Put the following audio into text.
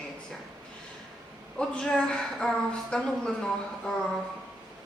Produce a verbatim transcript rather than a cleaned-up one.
Отже, е, встановлено е,